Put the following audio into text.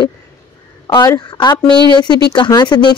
और आप मेरी रेसिपी कहाँ से देख